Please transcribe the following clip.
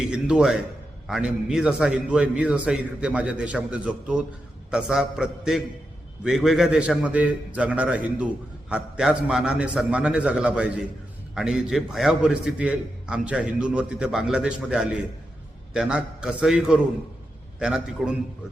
हिंदू आहे आणि मी जसा हिंदू आहे, मी जसा इथे माझ्या देशामध्ये जगतो, तसा प्रत्येक वेगवेगळ्या देशांमध्ये जगणारा हिंदू हा त्याच मानाने सन्मानाने जगला पाहिजे. आणि जे भयावह परिस्थिती आमच्या हिंदूंवर तिथे बांगलादेशमध्ये आली आहे, त्यांना कसंही करून त्यांना तिकडून.